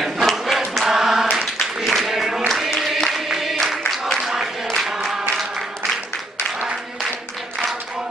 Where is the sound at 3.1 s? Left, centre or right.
Centre.